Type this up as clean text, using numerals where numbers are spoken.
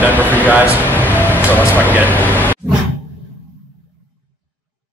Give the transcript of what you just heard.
Denver for you guys. So let's fucking get it.